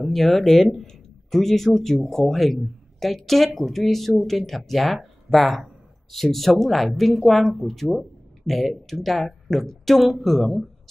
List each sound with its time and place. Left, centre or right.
0.0 s a woman's voice: centre